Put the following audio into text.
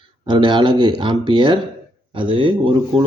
அதனுடைய அலகு ஆம்பியர். அது ஒரு கூலும்.